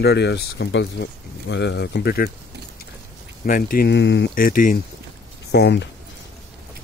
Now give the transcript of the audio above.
100 years completed, 1918 formed.